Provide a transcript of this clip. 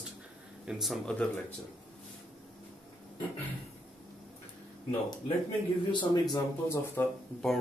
In some other lecture. Now let me give you some examples of the bound.